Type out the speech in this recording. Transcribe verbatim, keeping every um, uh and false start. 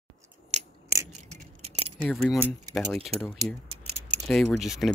Hey everyone, Valley Turtle here. Today we're just gonna